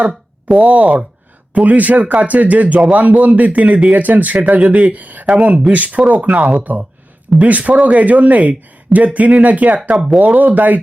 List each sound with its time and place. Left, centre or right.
0.1 s a sound: centre
0.6 s speech: right
6.2 s speech: centre
6.6 s speech: right